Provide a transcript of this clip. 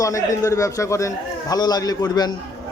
অনেকদিন ধরে ব্যবসা করেন, ভালো লাগলে করবেন।